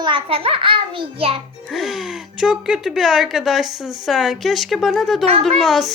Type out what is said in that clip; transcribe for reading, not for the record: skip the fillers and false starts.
Sana almayacağım. Çok kötü bir arkadaşsın sen. Keşke bana da dondurma.